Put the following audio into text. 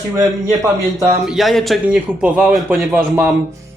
Nie pamiętam. Jajeczek nie kupowałem, ponieważ mam.